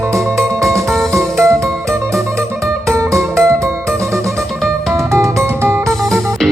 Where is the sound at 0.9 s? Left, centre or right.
Centre.